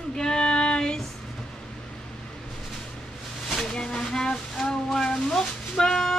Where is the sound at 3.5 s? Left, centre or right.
Centre.